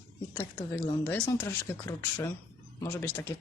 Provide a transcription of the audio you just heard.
I tak to wygląda. Jest on troszeczkę krótszy. Może być takie.